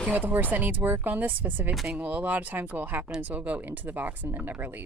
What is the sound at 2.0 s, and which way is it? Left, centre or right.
Speech, right.